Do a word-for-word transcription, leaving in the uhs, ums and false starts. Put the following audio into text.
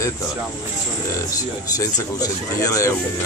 Eccetera, eh, senza consentire un